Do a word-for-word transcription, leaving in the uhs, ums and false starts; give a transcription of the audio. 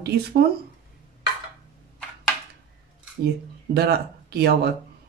Teaspoon ये दरा किया हुआ।